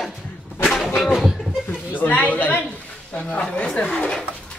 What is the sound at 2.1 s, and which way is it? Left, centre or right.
Speech, left.